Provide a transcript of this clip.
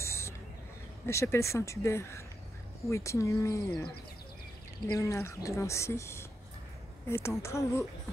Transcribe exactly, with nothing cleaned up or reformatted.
La chapelle Saint-Hubert, où est inhumé Léonard de Vinci, est en travaux.